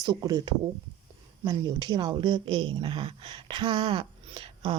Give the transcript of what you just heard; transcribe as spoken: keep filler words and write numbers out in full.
สุขหรือทุกข์ มันอยู่ที่เราเลือกเองนะคะ ถ้า